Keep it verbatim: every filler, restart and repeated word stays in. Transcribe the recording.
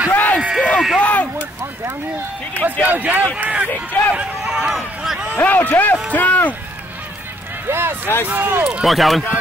Go, go! Down here. Let's go, Jeff! Jeff! Now, Jeff, two! Yes! Nice. Come on, Calvin.